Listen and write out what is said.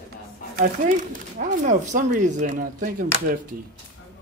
I think, I don't know, for some reason, I think I'm 50.